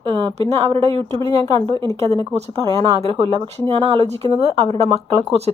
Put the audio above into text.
പിന്നെ അവരുടെ യൂട്യൂബിൽ ഞാൻ കണ്ടു. എനിക്കതിനെക്കുറിച്ച് പറയാൻ ആഗ്രഹമില്ല. പക്ഷെ ഞാൻ ആലോചിക്കുന്നത് അവരുടെ മക്കളെക്കുറിച്ച്.